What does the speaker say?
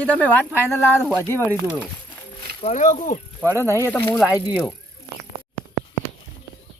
તમે વાત ફાઇનલ લાવો તો હજી વળી દોરો. પડ્યો કુ? પડ્યો નહીં, એ તો હું લાવી ગયો.